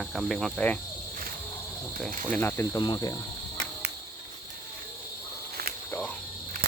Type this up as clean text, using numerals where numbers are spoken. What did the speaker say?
Kambing mga kaya. Okay, kunin natin ito mga kaya. Ito.